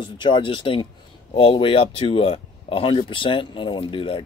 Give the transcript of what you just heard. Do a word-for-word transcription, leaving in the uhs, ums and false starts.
To charge this thing all the way up to uh, a hundred percent. I don't wanna do that.